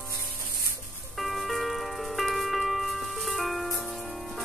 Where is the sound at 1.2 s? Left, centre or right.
Centre.